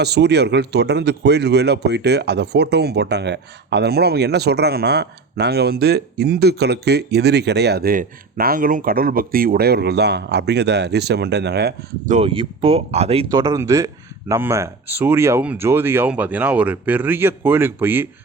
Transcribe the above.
சூர்யா அவர்கள் தொடர்ந்து கோயில் கோயிலாக போயிட்டு அதை ஃபோட்டோவும் போட்டாங்க. அதன் மூலம் அவங்க என்ன சொல்கிறாங்கன்னா, நாங்கள் வந்து இந்துக்களுக்கு எதிரி கிடையாது, நாங்களும் கடவுள் பக்தி உடையவர்கள் தான் அப்படிங்கிறத ரிஜிஸ்டர் பண்ணிட்டே இருந்தாங்க. இப்போது அதை தொடர்ந்து நம்ம சூர்யாவும் ஜோதிகாவும் பார்த்திங்கன்னா ஒரு பெரிய கோயிலுக்கு போய்